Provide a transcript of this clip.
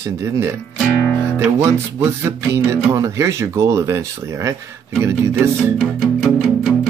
Didn't it? There once was a peanut on a... Here's your goal eventually, all right? You're going to do this.